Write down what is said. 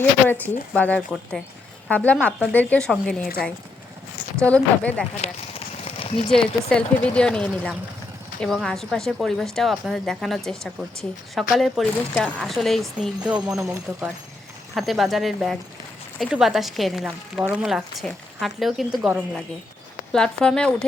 বেরিয়ে পড়েছি বাজার করতে। ভাবলাম আপনাদেরকে সঙ্গে নিয়ে যাই। চলুন তবে দেখা যাক। নিজের একটু সেলফি ভিডিও নিয়ে নিলাম এবং আশেপাশের পরিবেশটাও আপনাদের দেখানোর চেষ্টা করছি। সকালের পরিবেশটা আসলেই স্নিগ্ধ ও মনোমুগ্ধকর। হাতে বাজারের ব্যাগ, একটু বাতাস খেয়ে নিলাম, গরমও লাগছে, হাঁটলেও কিন্তু গরম লাগে। প্ল্যাটফর্মে উঠে।